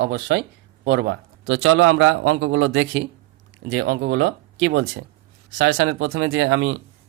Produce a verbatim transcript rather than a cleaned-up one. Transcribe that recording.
অবশ্যই পড়বা। তো চলো আমরা অঙ্কগুলো দেখি যে অঙ্কগুলো কি বলছে। সাজেশানের প্রথমে যে আমি।